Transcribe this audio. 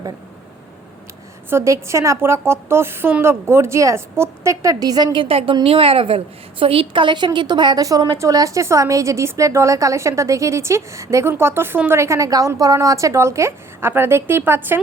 So দেখছেন আপুরা কত সুন্দর গর্জিয়াস, প্রত্যেকটা ডিজাইন কিন্তু একদম new arrival. So Eid collection কিন্তু ভাইয়াদের শোরুমে চলে আসছে। সো আমি এই যে ডিসপ্লে ডলের কালেকশনটা দেখিয়ে দিচ্ছি। দেখুন কত সুন্দর এখানে গাউন পরানো আছে ডলকে, আপনারা দেখতেই পাচ্ছেন।